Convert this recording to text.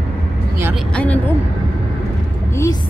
Nangyari? Ay, nandoon. Yes.